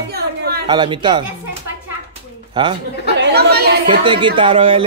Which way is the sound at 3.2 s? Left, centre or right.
Right.